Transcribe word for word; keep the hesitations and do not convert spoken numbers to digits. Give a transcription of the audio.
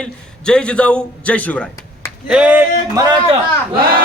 जय जिजाऊ, जय शिवराय. एक मराठा.